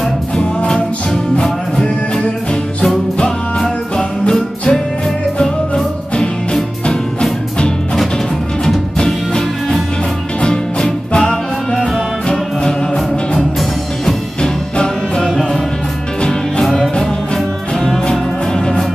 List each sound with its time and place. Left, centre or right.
3.6 s music: centre
6.1 s music: centre
13.4 s music: centre
14.4 s music: left
17.7 s music: centre